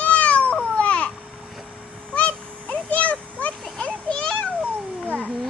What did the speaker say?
What's in here?